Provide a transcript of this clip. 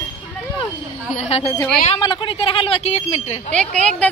ए, आम्हाला कोणीतरी हलवा की एक मिनिट. एकदा.